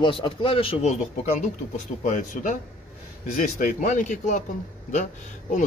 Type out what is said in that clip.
У вас от клавиши воздух по кондукту поступает сюда. Здесь стоит маленький клапан, да, он